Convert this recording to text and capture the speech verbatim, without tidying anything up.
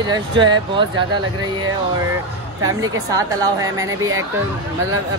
Rush जो है बहुत ज़्यादा लग रही है और फैमिली के साथ अलाउ है। मैंने भी एक मतलब।